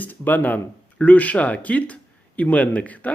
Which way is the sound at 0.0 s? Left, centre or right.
Left.